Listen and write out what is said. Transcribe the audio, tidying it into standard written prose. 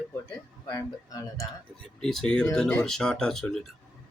போட்டு குழம்பு, அவ்வளோதான். இது எப்படி செய்கிறதுன்னு ஒரு ஷார்ட்டாக சொல்லிடு.